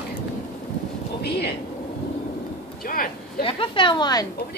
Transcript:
Over here. John. Grandpa found one. Over